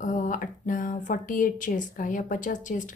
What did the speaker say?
48 chest का या 50 chest.